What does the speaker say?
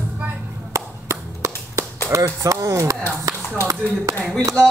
Earth Tone. Yeah, it's called Do Your Thing. We love.